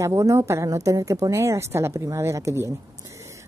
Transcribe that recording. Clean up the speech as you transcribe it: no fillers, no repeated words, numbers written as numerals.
Abono para no tener que poner hasta la primavera que viene.